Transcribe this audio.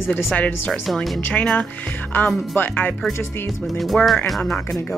They decided to start selling in China, but I purchased these when they were, and I'm not going to go